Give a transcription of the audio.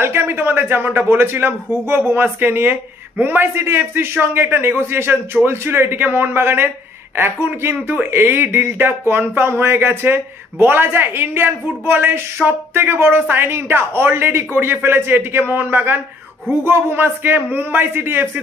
কালকে আমি তোমাদের যেমনটা বলেছিলাম হুগো বুমাসকে নিয়ে মুম্বাই সিটি এফসির সঙ্গে একটা নেগোসিয়েশন চলছিল এটিকে মোহনবাগানের, এখন কিন্তু এই ডিলটা কনফার্ম হয়ে গেছে। বলা যায় ইন্ডিয়ান ফুটবলের সব থেকে বড় সাইনিংটা অলরেডি করিয়ে ফেলেছে এটিকে Mohun Bagan. Hugo বুমাসকে Mumbai city FC.